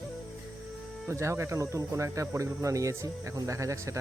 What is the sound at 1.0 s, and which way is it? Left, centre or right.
Speech, right.